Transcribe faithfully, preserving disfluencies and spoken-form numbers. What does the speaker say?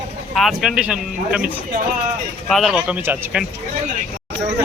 आज कंडिशन कमीच, बाजारभाव कमीच आज का?